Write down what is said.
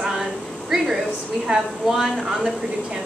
On green roofs, we have one on the Purdue campus.